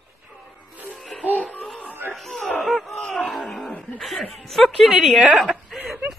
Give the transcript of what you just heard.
Fucking idiot.